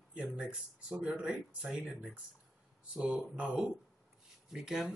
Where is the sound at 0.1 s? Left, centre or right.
Centre.